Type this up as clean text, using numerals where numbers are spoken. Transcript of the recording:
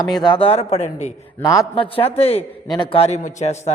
మీద ఆధారపడండి, నా ఆత్మ చేతే నేను కార్యము చేస్తాను.